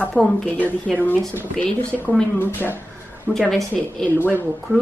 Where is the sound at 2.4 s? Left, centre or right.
Left.